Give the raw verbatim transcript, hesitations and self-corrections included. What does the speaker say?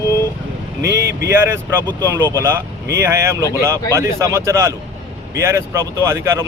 నీ బీఆర్ఎస్ ప్రభుత్వం లోపల, మీ హయాం లోపల పది సంవత్సరాలు బీఆర్ఎస్ ప్రభుత్వం అధికారం.